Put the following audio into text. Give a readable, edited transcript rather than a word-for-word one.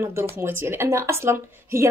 الظروف مواتيه، لأن أصلا هي.